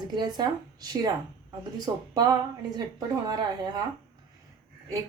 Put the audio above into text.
राजगिऱ्याचा शिरा अगदी सोपा आणि झटपट होणार आहे हा. एक.